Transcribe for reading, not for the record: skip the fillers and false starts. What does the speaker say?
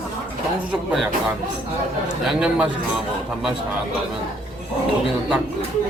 성수족발 약간 양념 맛이 강하고 단맛이 강하다면 여기는 딱 그.